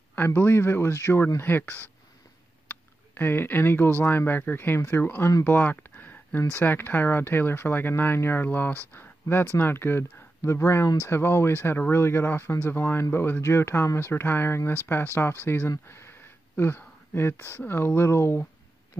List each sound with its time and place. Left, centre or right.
0.1 s speech: left